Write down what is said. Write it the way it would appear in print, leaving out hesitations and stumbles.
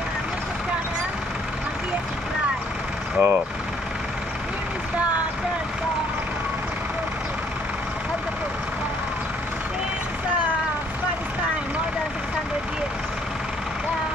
YouTube channel, Matias Fly. Oh. Here is the church of Santa Cruz. Since Spanish time, more than 600 years. The